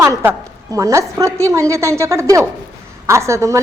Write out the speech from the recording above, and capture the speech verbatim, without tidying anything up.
मानतात. मनस्मृती म्हणजे त्यांच्याकडे देव असं. तर.